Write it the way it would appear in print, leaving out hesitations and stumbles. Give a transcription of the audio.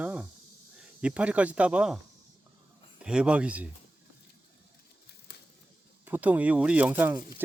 이파리까지 따봐. 대박이지. 보통 이 우리 영상.